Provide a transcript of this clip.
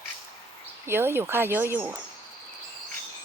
เยอะอยู่ค่ะ เยอะอยู่